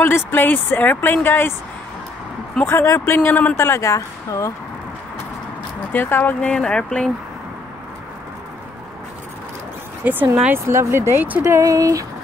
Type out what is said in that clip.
This place airplane, guys. Mukhang airplane nga naman talaga. Oh. Tinatawag niya yan airplane. It's a nice, lovely day today.